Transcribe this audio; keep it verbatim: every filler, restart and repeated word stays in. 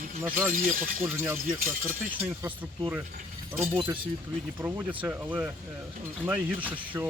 На жаль, є пошкодження об'єкта критичної інфраструктури. Роботи всі відповідні проводяться, але е, найгірше, що